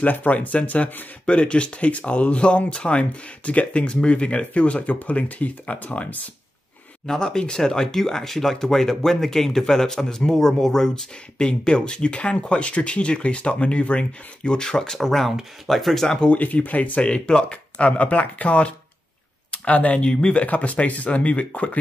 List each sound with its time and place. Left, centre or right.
0.0 s speech: left
1.2 s speech: left
7.1 s speech: left
11.3 s speech: left
15.0 s speech: centre
15.6 s speech: centre
16.2 s speech: left
16.6 s speech: left
17.0 s speech: left
19.7 s speech: left
20.0 s speech: left
20.3 s speech: left